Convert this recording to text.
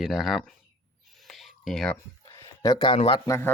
นะครับ นี่ครับ แล้วการวัดนะครับ